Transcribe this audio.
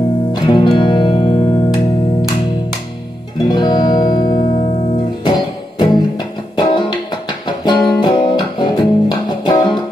(no speech)